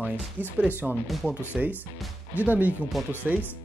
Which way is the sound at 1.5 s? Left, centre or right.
Centre.